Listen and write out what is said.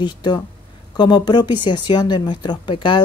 Cristo como propiciación de nuestros pecados.